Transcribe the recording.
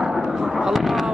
الله.